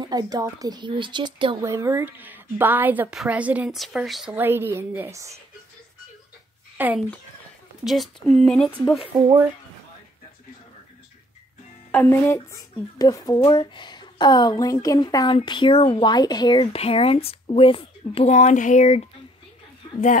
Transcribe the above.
Adopted. He was just delivered by the president's first lady in this. And just minutes before, Lincoln found pure white-haired parents with blonde-haired that.